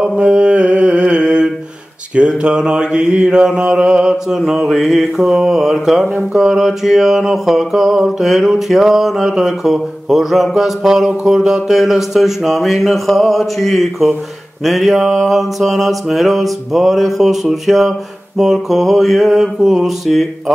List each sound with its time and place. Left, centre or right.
0.1 s mantra: right
4.1 s mantra: centre
11.2 s speech: centre